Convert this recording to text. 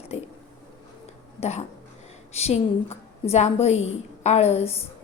10. शिंक, जांभई, आळस.